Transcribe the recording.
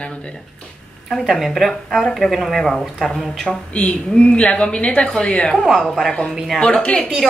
La Nutella. A mí también, pero ahora creo que no me va a gustar mucho. Y la combineta es jodida. ¿Cómo hago para combinarlo? Porque Le tiro.